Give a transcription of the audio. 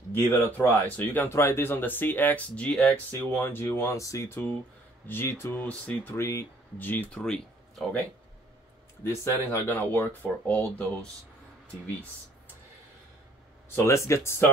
Give it a try. So you can try this on the CX, GX, C1, G1, C2, G2, C3, G3. Okay? These settings are gonna work for all those TVs. So let's get started.